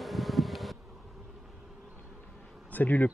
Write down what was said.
Salut le.